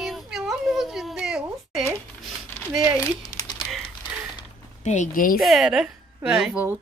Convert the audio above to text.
Pelo amor de Deus. Vê aí. Peguei. Pera. Vai. Eu vou.